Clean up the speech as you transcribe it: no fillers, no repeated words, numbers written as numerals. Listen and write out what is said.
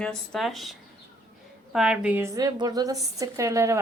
Göster. Barbie yüzü. Burada da stickerları var.